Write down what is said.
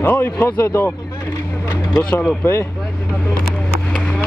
No i wchodzę do szalupy.